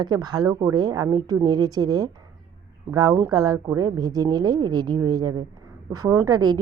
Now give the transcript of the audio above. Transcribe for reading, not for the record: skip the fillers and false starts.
ভালো করে আমি একটু নেড়ে চেড়ে ব্রাউন কালার করে ভেজে নিলেই রেডি হয়ে যাবে। ফোড়নটা রেডি।